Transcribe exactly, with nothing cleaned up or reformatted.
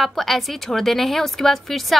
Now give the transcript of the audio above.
आपको ऐसे ही छोड़ देने हैं। उसके बाद फिर से।